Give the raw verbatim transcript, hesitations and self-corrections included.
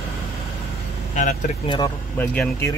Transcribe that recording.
Electric mirror bagian kiri.